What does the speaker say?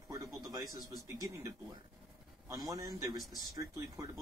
Portable devices was beginning to blur. On one end, there was the strictly portable